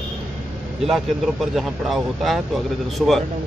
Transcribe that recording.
जिला केंद्रों पर जहां पड़ाव होता है तो अगले दिन सुबह।